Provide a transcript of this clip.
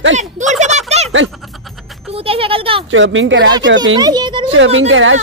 दूर से बात कर। चूते शक्ल का। शॉपिंग करा, शॉपिंग, शॉपिंग करा।